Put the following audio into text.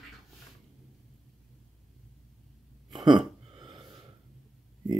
Huh.